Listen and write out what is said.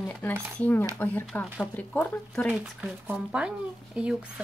Насіння огірка Каприкорн турецької компанії Юксел.